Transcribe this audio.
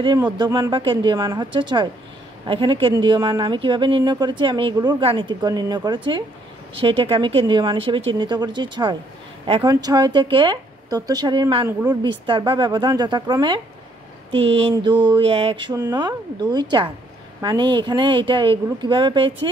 মধ্যমান বা কেন্দ্রীয় মান হচ্ছে 6। এখানে কেন্দ্রীয় মান আমি কিভাবে নির্ণয় করেছি? আমি এগুলোর গাণিতিক গড় নির্ণয় করেছি, সেইটাকে আমি কেন্দ্রীয় মান হিসেবে চিহ্নিত করেছি 6। এখন 6 থেকে তথ্যসারির মানগুলোর বিস্তার বা ব্যবধান যথাক্রমে 3, 2, 1, 0, 2, 4। মানে এখানে এগুলো কিভাবে পেয়েছি?